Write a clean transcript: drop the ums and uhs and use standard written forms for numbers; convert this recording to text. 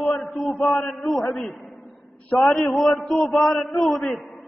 ہون طوفان نوح بیت۔ شانی ہون طوفان نوح بیت۔